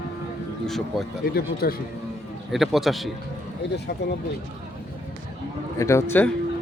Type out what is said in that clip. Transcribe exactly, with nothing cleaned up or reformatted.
দুশো পঁয়তাল্লিশ। এটা পঁচাশি। এটা পঁচাশি। এটা সাতানব্বই। এটা হচ্ছে।